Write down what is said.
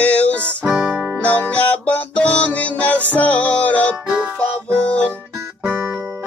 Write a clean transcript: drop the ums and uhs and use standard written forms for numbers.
Deus, não me abandone nessa hora, por favor.